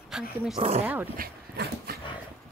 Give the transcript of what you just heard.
How come you're so loud?